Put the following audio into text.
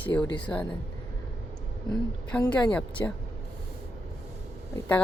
우리 수아는 편견이 없죠? 이따가.